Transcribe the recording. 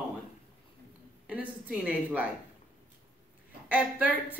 And this is teenage life. At 13,